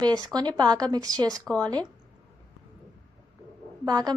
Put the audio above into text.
వేసుకొని బాగా మిక్స్ చేసుకోవాలి. బాగా.